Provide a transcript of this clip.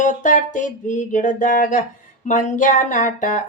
ಜೋತಾಡ್ತಿದ್ವಿ ಗಿಡದಾಗ ಮಂಗ್ಯಾನಾಟ.